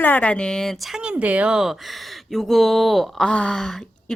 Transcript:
라는 창인데요. 요거.